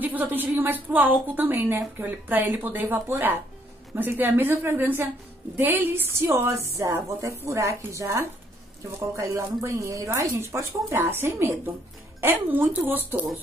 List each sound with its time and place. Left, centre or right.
0.0 s a woman's voice: right